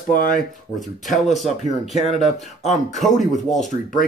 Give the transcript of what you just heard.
Buy or through TELUS up here in Canada. I'm Cody with Wall Street Break.